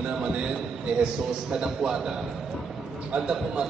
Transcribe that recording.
Manen ni Jesus kadakuada, "Adda koma